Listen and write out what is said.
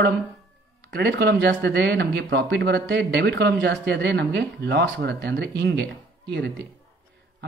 Credit column ಜಾಸ್ತಿ ಆದರೆ ನಮಗೆ ಪ್ರಾಫಿಟ್ ಬರುತ್ತೆ, ಡೆಬಿಟ್ ಕಾಲಮ್ ಜಾಸ್ತಿ ಆದರೆ ನಮಗೆ ಲಾಸ್ ಬರುತ್ತೆ. ಅಂದರೆ ಹಿಂಗೆ ಈ ರೀತಿ.